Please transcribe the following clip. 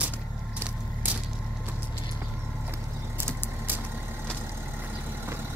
(no speech)